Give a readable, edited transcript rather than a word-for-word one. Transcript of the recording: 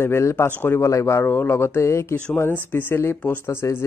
Level পাছ কৰিব লাগিব। আৰু লগতে কিছুমান স্পেচিয়েলি পষ্ট আছে যে।